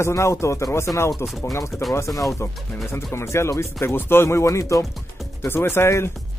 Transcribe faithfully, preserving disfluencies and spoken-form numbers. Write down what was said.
Un auto, te robaste un auto, supongamos que te robaste un auto en el centro comercial, lo viste, te gustó, es muy bonito, te subes a él.